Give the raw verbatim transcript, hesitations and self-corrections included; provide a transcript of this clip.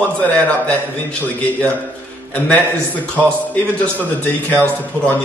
Ones that add up that eventually get you, and that is the cost, even just for the decals to put on.